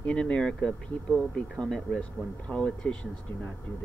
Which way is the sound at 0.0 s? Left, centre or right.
Centre.